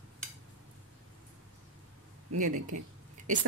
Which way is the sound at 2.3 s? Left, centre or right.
Right.